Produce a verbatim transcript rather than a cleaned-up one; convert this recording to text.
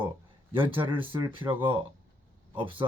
연차를 쓸 필요가 없어.